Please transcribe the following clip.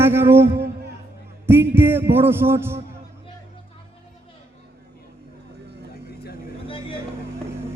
11, তিনটে বড় শট।